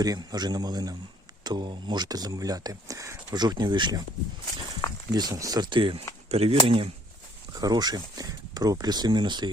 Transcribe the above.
Ожина малина, то можете замовляти. В жовтні вийшли. Дійсно, сорти перевірені, хороші, про плюси-мінуси.